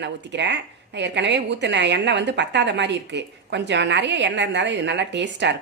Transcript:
நான் ஊற்றிக்கிறேன். நான் ஏற்கனவே ஊற்றின எண்ணெய் வந்து பத்தாத மாதிரி இருக்குது. கொஞ்சம் நிறைய எண்ணெய் இருந்தால் தான் இது நல்லா டேஸ்ட்டாக இருக்கும்.